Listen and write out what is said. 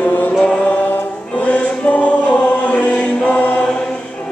Love with morning light.